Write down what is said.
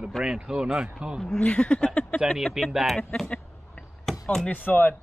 The brand. Oh no. Oh. It's only a bin bag. On this side,